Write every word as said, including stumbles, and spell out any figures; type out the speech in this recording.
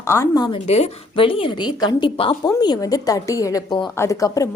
ஆன்மா வந்து வெளியேறி கண்டிப்பா பொம்மியை வந்து தட்டி எழுப்பும். அதுக்கப்புறமா.